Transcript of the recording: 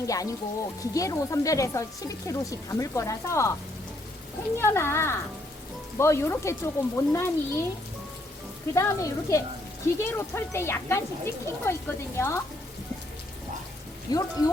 게 아니고 기계로 선별해서 12kg씩 담을 거라서 행여나 뭐 요렇게 조금 못난이, 그 다음에 이렇게 기계로 털 때 약간씩 찍힌 거 있거든요.